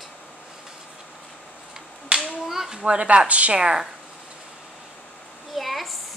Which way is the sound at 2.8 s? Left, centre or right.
Right.